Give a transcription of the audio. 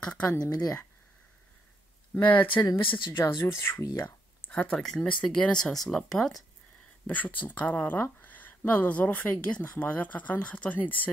Irqaqanen mliḥ. Ma d talemmast ad tt-ǧǧeɣ zuret cwiya, xaṭer deg tlemmast-agi ara nsers la pâte bac ur tettenqar ara. Ma d leḍruf-agi ad ten-xedmeɣ d irqaqanen, xaṭer ad ten-id.